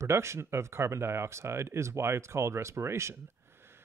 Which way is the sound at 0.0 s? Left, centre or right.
Right.